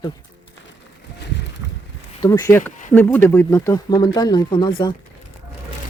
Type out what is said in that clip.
Тому що як не буде видно, то моментально і вона.